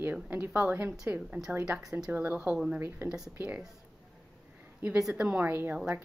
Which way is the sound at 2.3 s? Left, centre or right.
Centre.